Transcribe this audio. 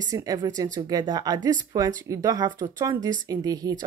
Mixing everything together. At this point, you don't have to turn this in the heat.